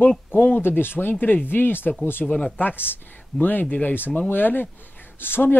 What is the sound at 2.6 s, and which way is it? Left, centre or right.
Speech, left.